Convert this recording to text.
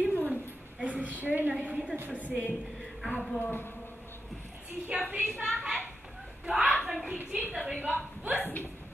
Simon, es ist schön, euch wiederzusehen, aber... Sicher viel machen? Da, dann kriegt sie darüber. Wussten.